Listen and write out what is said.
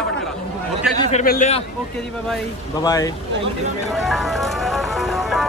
Okay जी, फिर मिलते हैं। ओके जी, bye bye. Bye bye.